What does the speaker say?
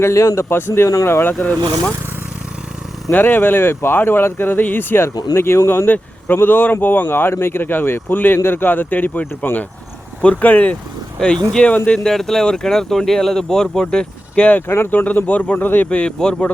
இந்த பசுந்தீவனங்களை வளர்க்குறது மூலமாக நிறைய வேலைவாய்ப்பு. ஆடு வளர்க்குறது ஈஸியாக இருக்கும். இன்றைக்கி இவங்க வந்து ரொம்ப தூரம் போவாங்க ஆடு மேய்க்கிறதுக்காகவே. புல் எங்கே இருக்கோ அதை தேடி போயிட்டுருப்பாங்க. புற்கள் இங்கேயே வந்து இந்த இடத்துல ஒரு கிணறு தோண்டி அல்லது போர் போட்டு கிணறு தோண்டுறதும் போர் போடுறதும் இப்போ போர் போடுறது.